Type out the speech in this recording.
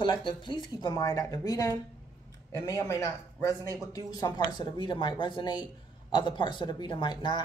Collective, please keep in mind that the reading, it may or may not resonate with you. Some parts of the reading might resonate. Other parts of the reading might not.